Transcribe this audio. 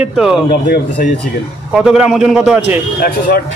তো গাবতে গাবতে সাইজের চিকেন। কত গ্রাম ওজন কত আছে? 160।